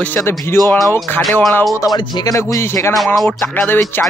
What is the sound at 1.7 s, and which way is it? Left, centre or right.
Speech, left.